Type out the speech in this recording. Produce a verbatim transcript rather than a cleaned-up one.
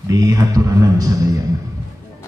Dihaturanan sadayana.